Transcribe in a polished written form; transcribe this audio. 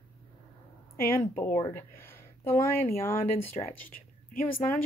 And bored. The lion yawned and stretched. He was lounging.